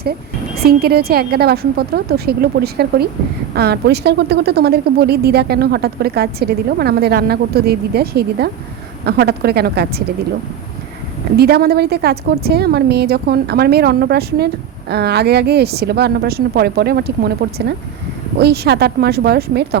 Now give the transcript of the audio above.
সিঙ্কে রয়েছে এক গাদা বাসনপত্র, তো সেগুলো পরিষ্কার করি। আর পরিষ্কার করতে করতে তোমাদেরকে বলি দিদা কেন হঠাৎ করে কাজ ছেড়ে দিল, মানে আমাদের রান্না করতো যে দিদা, সেই দিদা হঠাৎ করে কেন কাজ ছেড়ে দিল। দিদা আমাদের বাড়িতে কাজ করছে। আমার মেয়ে যখন, আমার মেয়ের অন্নপ্রাশনের আগে আগে এসেছিলো বা অন্নপ্রাশনের পরে পরে, আমার ঠিক মনে পড়ছে না, ওই 7-8 মাস বয়স মেয়ের।